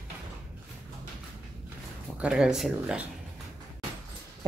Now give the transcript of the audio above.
Voy a cargar el celular.